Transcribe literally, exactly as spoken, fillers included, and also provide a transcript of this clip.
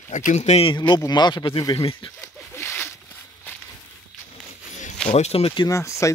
Aqui não tem lobo mau, chapeuzinho vermelho. Ó, estamos aqui na saída.